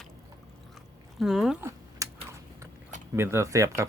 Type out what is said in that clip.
เป็นตาแซ่บครับ